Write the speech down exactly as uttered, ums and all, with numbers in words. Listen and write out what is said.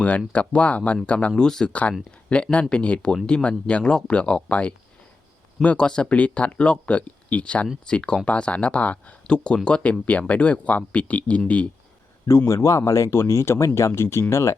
มือนกับว่ามันกำลังรู้สึกคัน และนั่นเป็นเหตุผลที่มันยังลอกเปลือกออกไป เมื่อก็อดสปิริตทัดลอกเปลือกอีกชั้นศิษย์ของปราสาทนภา ทุกคนก็เต็มเปี่ยมไปด้วยความปิติยินดี ดูเหมือนว่าแมลงตัวนี้จะแม่นยำจริงๆนั่นแหละ